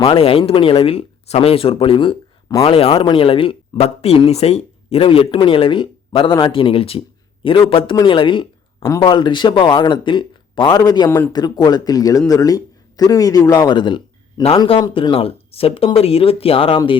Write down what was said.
மாலை 5 மணி அளவில் சமய சொற்பொழிவு, மாலை 6 மணி அளவில் பக்தி இன்னிசை, இரவு 8 மணி அளவில் பரதநாட்டிய நிகழ்ச்சி, இரவு 10 மணி அளவில் அம்பாள் ரிஷப வாகனத்தில் பார்வதி அம்மன் திருக்கோலத்தில் எழுந்தருளி திருவீதி உலா வருதல். நான்காம் திருநாள் செப்டம்பர் 26ஆம் தேதி.